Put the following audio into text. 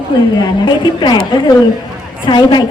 เกลือนะที่แปลกก็คือใช้ใบ